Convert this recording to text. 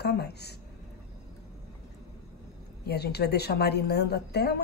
Mais. E a gente vai deixar marinando até.